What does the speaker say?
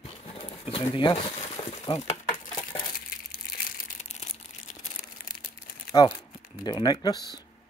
Is there anything else? Oh. Oh, little necklace.